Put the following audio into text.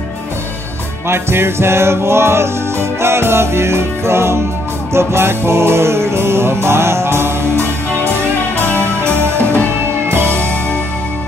My tears have washed I love you from the blackboard of my heart.